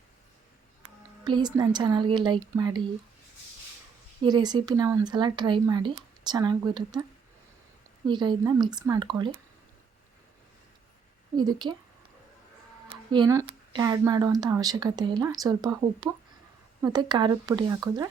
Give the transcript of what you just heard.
Please ನನ್ನ ಚಾನಲ್ಗೆ like ಮಾಡಿ. ಈ ರೆಸಿಪಿನ ಒಂದು ಸಲ ಟ್ರೈ ಮಾಡಿ, ಚೆನ್ನಾಗಿ ಬರುತ್ತೆ. ಈಗ ಇದನ್ನ ಮಿಕ್ಸ್ ಮಾಡ್ಕೊಳ್ಳಿ. ಇದಕ್ಕೆ ಏನು ಆ್ಯಡ್ ಮಾಡುವಂಥ ಅವಶ್ಯಕತೆ ಇಲ್ಲ. ಸ್ವಲ್ಪ ಉಪ್ಪು ಮತ್ತು ಖಾರದ ಪುಡಿ ಹಾಕಿದ್ರೆ.